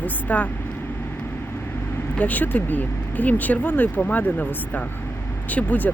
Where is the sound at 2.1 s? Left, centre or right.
Left.